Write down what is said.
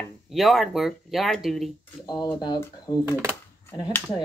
Yard work, yard duty. All about COVID. And I have to tell you,